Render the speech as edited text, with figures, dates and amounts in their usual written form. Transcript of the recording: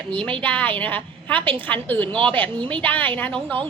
นี้ไม่ได้นะคะ ถ้าเป็นคันอื่นงอแบบนี้ไม่ได้นะน้องๆ